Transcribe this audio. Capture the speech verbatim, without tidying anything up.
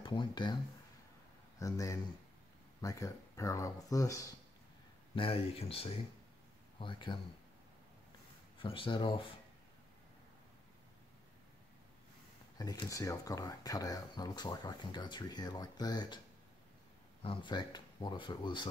Point down, and then make it parallel with this. Now you can see I can finish that off, and you can see I've got a cutout, and it looks like I can go through here like that. In fact, what if it was